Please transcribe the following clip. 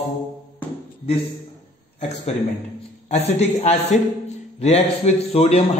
This experiment. Acetic acid reacts with sodium.